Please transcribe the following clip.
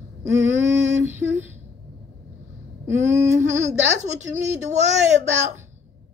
That's what you need to worry about.